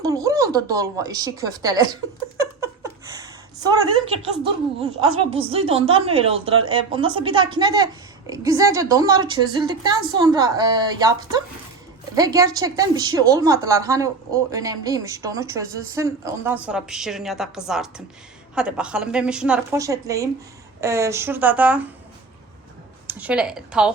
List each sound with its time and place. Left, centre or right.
0.0 s speech: centre
2.4 s a sound: centre
5.1 s a woman's voice: centre
23.0 s speech: centre